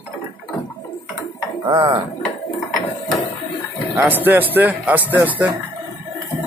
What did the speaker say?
হ্যাঁ, আস্তে আস্তে আস্তে আস্তে।